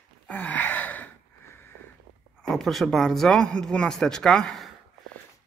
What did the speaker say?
O, proszę bardzo, dwunasteczka.